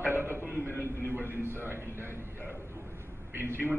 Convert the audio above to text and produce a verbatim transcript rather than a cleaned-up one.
ഖലഖതും മിനൽ ജിന്നി വൽ ഇൻസ ഇല്ലാ ലിയഅബ്ദൂൻ. Human.